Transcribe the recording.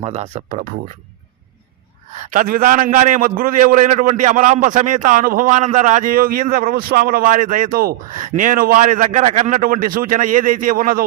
బ్రహ్మదాస ప్రభువులు. తద్విధానంగానే మద్గురుదేవులైనటువంటి అమరాంబ సమేత అనుభవానంద రాజయోగీంద్ర ప్రభుస్వాముల వారి దయతో నేను వారి దగ్గర కన్నటువంటి సూచన ఏదైతే ఉన్నదో.